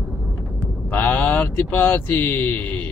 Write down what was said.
Party, party.